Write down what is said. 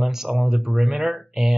Along the perimeter, and